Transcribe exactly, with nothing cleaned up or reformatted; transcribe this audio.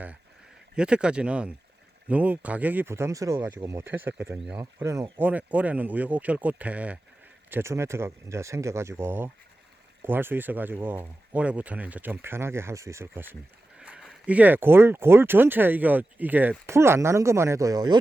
여태까지는 너무 가격이 부담스러워 가지고 못 했었거든요. 그래는 올해, 올해는 우여곡절 끝에 제초 매트가 이제 생겨 가지고 구할 수 있어 가지고 올해부터는 이제 좀 편하게 할 수 있을 것 같습니다. 이게 골, 골 전체 이거, 이게 풀 안 나는 것만 해도요. 요.